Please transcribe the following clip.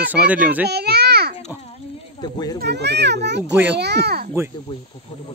समातेर ल्याउँछ है। गयो गयो।